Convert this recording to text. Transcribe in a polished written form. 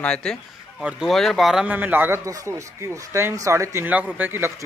बनाए थे। और 2012 में हमें लागत दोस्तों उसकी उस टाइम 3.5 लाख रुपए की लग चुकी।